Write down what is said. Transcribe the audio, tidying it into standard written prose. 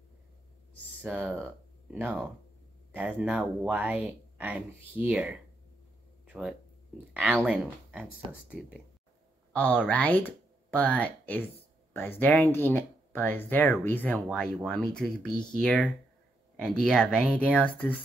So, no, that's not why I'm here. Troy, Alan, I'm so stupid. Alright, but is there a reason why you want me to be here? And do you have anything else to